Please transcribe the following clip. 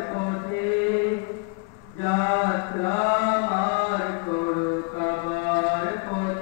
পথে, যাত্রা মার করো কাবার পথে।